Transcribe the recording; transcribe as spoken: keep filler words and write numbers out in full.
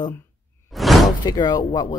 you know, figure out what was.